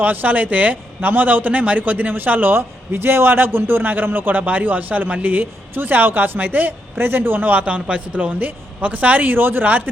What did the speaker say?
వర్షాలు అయితే నమోదవుతున్నాయి. మరికొద్ది నిమిషాల్లో విజయవాడ, గుంటూరు నగరంలో కూడా భారీ వర్షాలు మళ్ళీ చూసే అవకాశం అయితే ప్రజెంట్ ఉన్న వాతావరణ పరిస్థితిలో ఉంది. ఒకసారి ఈరోజు రాత్రి.